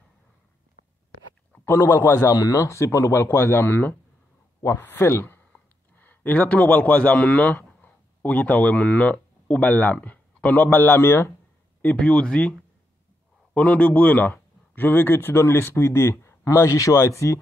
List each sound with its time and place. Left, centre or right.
1.6 s speech: left
11.8 s speech: centre; by 17.4 s left